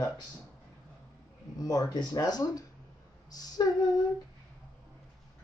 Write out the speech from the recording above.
Canucks. Marcus Naslund. Sick.